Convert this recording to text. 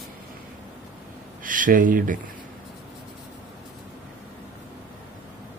Shade.